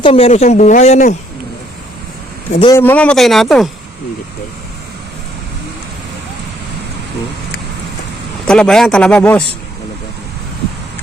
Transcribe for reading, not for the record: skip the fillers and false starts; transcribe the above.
Ito, meron siyang buhay, ano. Hindi, mamamatay na ito. Hindi po. Talaba yan, talaba, boss. Talaba.